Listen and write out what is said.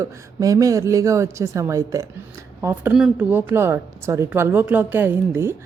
మేమే ఎర్లీగా వచ్చేసాము. అయితే afternoon 2 o'clock, sorry 12 ఓ క్లాకే అయింది.